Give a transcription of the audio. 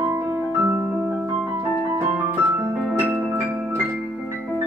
(no speech)